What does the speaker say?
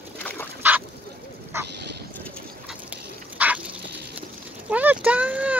Well done.